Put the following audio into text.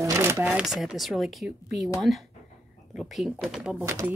Little bags. They had this really cute bee one, little pink with the bumblebee.